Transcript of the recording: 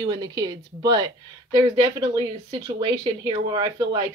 You and the kids. But there's definitely a situation here where I feel like